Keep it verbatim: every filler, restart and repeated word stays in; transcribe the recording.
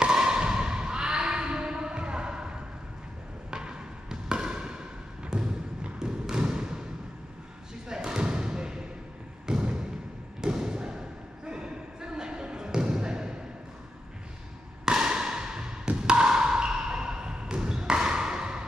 Six nine. Seven. Seven nine. Seven nine.